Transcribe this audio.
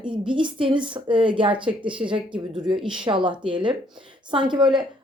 Bir isteğiniz gerçekleşecek gibi duruyor inşallah diyelim. Sanki böyle.